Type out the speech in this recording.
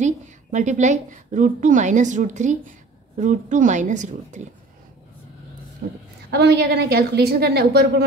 Multiply √2 minus √3 √2 minus √3। अब हमें क्या करना है, कैलकुलेशन करना है, ऊपर ऊपर।